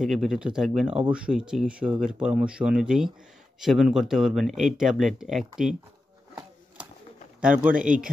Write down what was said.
থেকে বিরত থাকবেন। অবশ্যই চিকিৎসকের পরামর্শ অনুযায়ী সেবন করতে পারবেন এই ট্যাবলেট একটি। তারপরে।